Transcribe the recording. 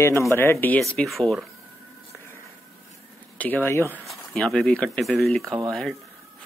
ये नंबर है DSP 4। ठीक है भाइयों, यहाँ पे भी कट्टे पे भी लिखा हुआ है।